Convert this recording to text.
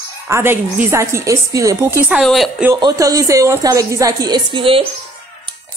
Avèk viza ki espire. Poukisa yo otorize yo antre avèk viza ki espire?